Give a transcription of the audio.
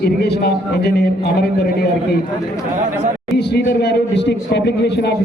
Irrigation engineer Amarender Reddy గారికి, శ్రీధర్ గారు, district public relation officer.